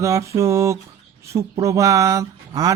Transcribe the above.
দর্শক, সুপ্রভাত। আর।